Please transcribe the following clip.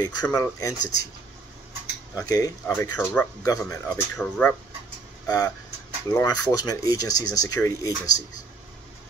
A criminal entity, okay, of a corrupt government, of a corrupt law enforcement agencies and security agencies.